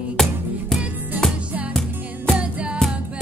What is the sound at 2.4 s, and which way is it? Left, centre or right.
Music, right.